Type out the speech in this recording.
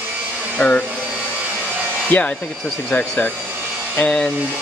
Or, yeah, I think it's this exact stack. And